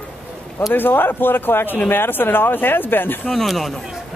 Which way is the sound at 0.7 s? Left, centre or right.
Left.